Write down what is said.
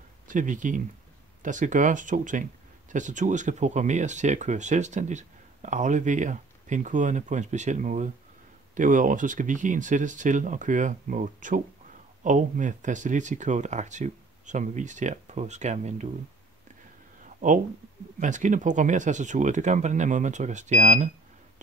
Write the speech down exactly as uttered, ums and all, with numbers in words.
Til Wikien. Der skal gøres to ting. Tastaturet skal programmeres til at køre selvstændigt og aflevere pinkoderne på en speciel måde. Derudover så skal Wikien sættes til at køre mode to og med Facility Code aktiv, som er vist her på skærmvinduet. Og man skal ind og programmere tastaturet. Det gør man på den her måde, man trykker stjerne.